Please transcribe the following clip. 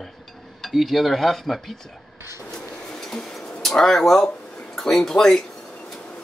Eat the other half of my pizza. All right, well, clean plate.